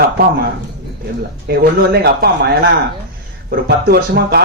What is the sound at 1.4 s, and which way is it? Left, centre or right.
Speech, right.